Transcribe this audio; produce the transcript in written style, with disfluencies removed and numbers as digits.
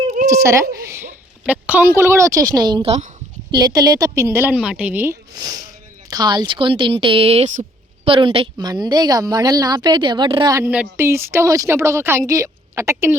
చూసారా, ఇప్పుడు కంకులు కూడా వచ్చేసినాయి. ఇంకా లేత లేత పిందెలు అనమాట ఇవి. కాల్చుకొని తింటే సూపర్ ఉంటాయి. మందేగా మనల్ని ఆపేది ఎవడ్రా అన్నట్టు ఇష్టం వచ్చినప్పుడు ఒక కంకి అటక్కిన.